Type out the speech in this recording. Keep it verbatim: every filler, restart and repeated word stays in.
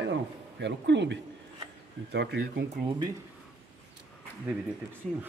Não, era o clube. Então eu acredito que um clube deveria ter piscina.